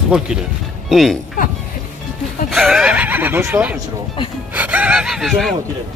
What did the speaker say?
すごい綺麗。うん。これどうした？後ろ。後ろの方が綺麗。